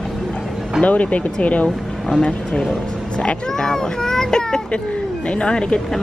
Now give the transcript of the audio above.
Loaded baked potato or mashed potatoes. It's an extra dollar. They know how to get them.